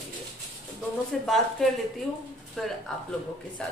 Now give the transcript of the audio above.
तो दोनों से बात कर लेती हूँ, फिर आप लोगों के साथ।